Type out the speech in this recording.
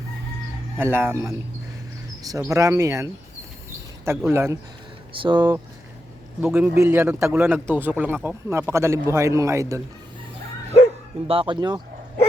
Halaman. So marami yan. Tag-ulan. So bougainvillea ng tag-ulan, nagtusok lang ako. Napakadali buhayin, mga idol. Yung bakod nyo.